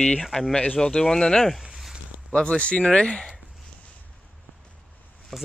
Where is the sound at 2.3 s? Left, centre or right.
Centre.